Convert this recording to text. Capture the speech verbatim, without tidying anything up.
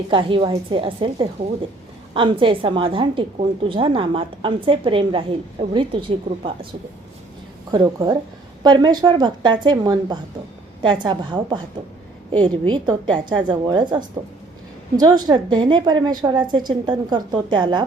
काही व्हायचे असेल ते होऊ दे. आमचे समाधान टिकून तुझ्या नामात आमचे प्रेम राहील एवढी तुझी कृपा असू दे. खरोखर परमेश्वर भक्ताचे मन पाहतो, त्याचा भाव पाहतो. एरवी तो त्याच्याजवळच असतो. जो श्रद्धेने परमेश्वराचे चिंतन करतो त्याला.